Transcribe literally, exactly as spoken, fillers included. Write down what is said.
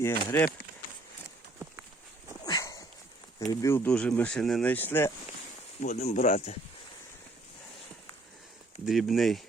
Є гриб. Грибів дуже ми ще не знайшли. Будемо брати. Дрібний.